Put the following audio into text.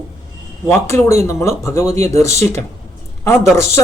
വാക്കിലൂടെയും നമ്മൾ ഭഗവതിയെ ദർശിക്കണം. ആ.